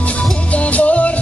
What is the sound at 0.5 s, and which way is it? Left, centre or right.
Music, left.